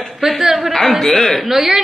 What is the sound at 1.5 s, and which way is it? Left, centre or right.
Speech, centre.